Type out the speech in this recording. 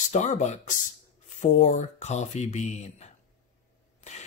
Starbucks for Coffee Bean.